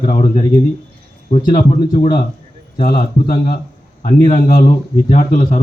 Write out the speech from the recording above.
రావడం జరిగింది. వచ్చినప్పటి నుంచి కూడా చాలా అద్భుతంగా అన్ని రంగాల్లో విద్యార్థుల.